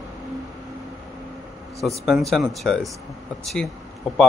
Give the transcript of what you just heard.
Suspension अच्छा है इसका, अच्छी है। और।